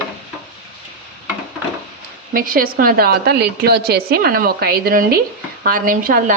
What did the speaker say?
Mix చేసుకున్న తర్వాత lid close చేసి మనం ఒక 5 నుండి 6 నిమిషాల.